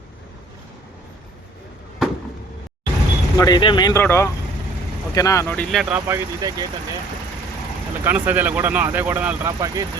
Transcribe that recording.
ನೋಡಿ, ಇದೇ main road, ಓಕೆನಾ? ನೋಡಿ, ಇಲ್ಲೇ ಡ್ರಾಪ್ ಆಗಿದ್ದು, ಇದೇ ಗೇಟಲ್ಲಿ. ಅಲ್ಲಿ ಕಾಣಿಸ್ತಾ ಇದೆಯಲ್ಲ ಗೋಡನು, ಅದೇ ಗೋಡನಲ್ಲಿ ಡ್ರಾಪ್ ಆಗಿ.